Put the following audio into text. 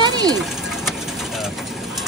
Many.